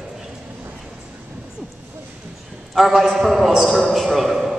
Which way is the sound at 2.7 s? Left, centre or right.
Centre.